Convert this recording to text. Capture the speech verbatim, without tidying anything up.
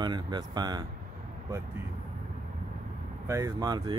Running, that's fine. But the phase monitor.